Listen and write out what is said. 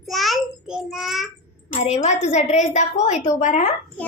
चालते ना. अरे वा, तुझा ड्रेस दाखव, इथं उभा राहा.